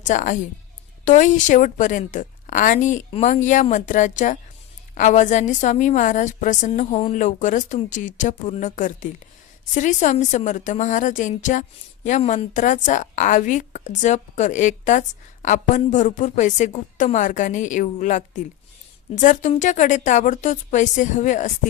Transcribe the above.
आहे, तोही शेवटपर्यंत. आणि मग या मंत्राच्या आवाजाने स्वामी महाराज प्रसन्न होऊन लवकरच तुमची इच्छा पूर्ण करतील. श्री स्वामी समर्थ महाराज यांच्या या मंत्राचा आविक जप ऐकताच आपण भरपूर पैसे गुप्त मार्गाने येऊ लागतील. जर तुमच्याकडे ताबडतोब पैसे हवे असतील.